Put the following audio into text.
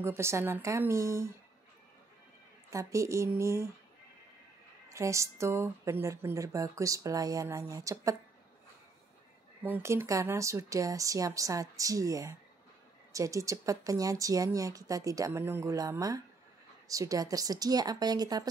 Pesanan kami. Tapi ini resto benar-benar bagus pelayanannya, cepat. Mungkin karena sudah siap saji ya. Jadi cepat penyajiannya, kita tidak menunggu lama. Sudah tersedia apa yang kita pesan.